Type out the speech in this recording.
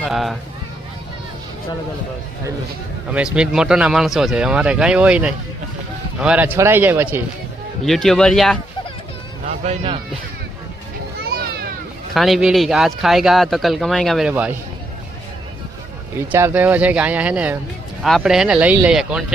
હા. ચાલો ચાલો ભાઈ. અમે સ્મિત મોટોના માણસો છે, અમારે કઈ હોય નહીં, અમારા છોડાઈ જાય પછી યુટ્યુબર યા. ના ભાઈ ના. ખાણી પીણી આજ ખાએગા તો કલ કમાએગા મેરે ભાઈ. વિચાર તો એવો છે કે અહીંયા હે ને આપણે હે ને લઈ લઈએ. કોન્ટ્રાક્ટ.